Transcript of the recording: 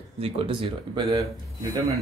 Is equal to 0. இப்போ இதை determinant.